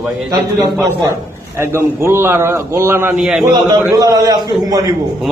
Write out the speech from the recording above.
ভাই, এই যে তার জন্য অফার। একদম গোল্লা গোল্লা না নিয়ে আমি মনে করি গোল্লা আজকে হুমা নিব।